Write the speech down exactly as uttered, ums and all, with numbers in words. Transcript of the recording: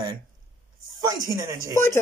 Fighting energy. Fighting.